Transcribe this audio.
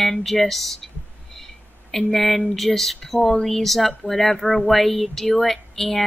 And then just pull these up whatever way you do it,